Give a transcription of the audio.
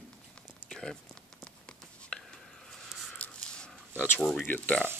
Okay. That's where we get that.